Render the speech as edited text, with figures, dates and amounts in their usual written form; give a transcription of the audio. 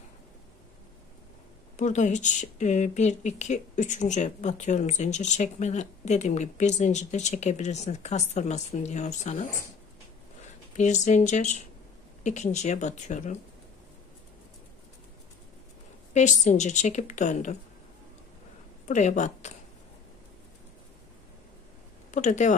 Burada hiç 1 2 3. batıyorum zincir çekmeden. Dediğim gibi bir zincir de çekebilirsiniz kastırmasın diyorsanız. Bir zincir, ikinciye batıyorum. 5 zincir çekip döndüm. Buraya battım. Burada devam.